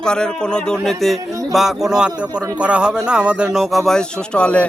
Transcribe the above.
সরকারের কোনো দুর্নীতি বা কোনো আত্মীয়করণ করা হবে না। আমাদের নৌকা বাইচ সুষ্ঠু হলে।